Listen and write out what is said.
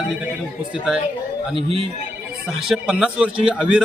या ठिकाणी उपस्थित आहे आणि ही 650 वर्ष ही अविरत.